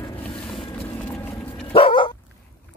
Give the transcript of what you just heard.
(no speech)